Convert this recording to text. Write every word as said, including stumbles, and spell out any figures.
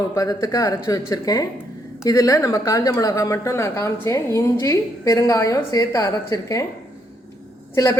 பதத்துக்கு அரைச்சி வச்சுருக்கேன். இதில் நம்ம காஞ்ச மிளகா மட்டும் நான் காமிச்சேன். இஞ்சி பெருங்காயம் சேர்த்து அரைச்சிருக்கேன். சில.